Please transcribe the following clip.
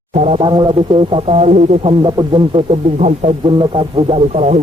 সারা বাংলাদেশে সকাল হইতে সন্ধ্যা পর্যন্ত 24 ঘন্টার জন্য কারফিউ জারি করা।